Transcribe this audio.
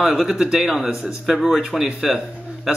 Look at the date on this. It's February 25th. That's